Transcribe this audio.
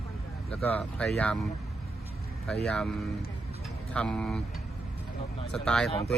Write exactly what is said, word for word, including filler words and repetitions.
แล้วก็พยายาม พยายาม ทำ สไตล์ของตัว